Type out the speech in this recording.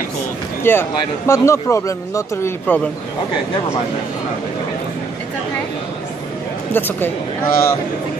Yeah, but no problem, not really problem. Okay, never mind then. It's okay? That's okay.